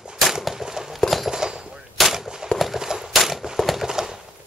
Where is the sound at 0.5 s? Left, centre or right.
Centre.